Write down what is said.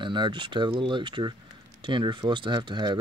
And there just have a little extra tinder for us to have to have.